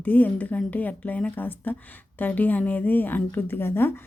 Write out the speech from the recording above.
ఎందుకంటే ఎట్లయినా కాస్త తడి అనేది అంటుద్ది కదా.